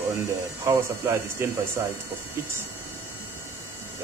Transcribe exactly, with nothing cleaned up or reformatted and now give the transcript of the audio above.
On the power supply, the standby side of it.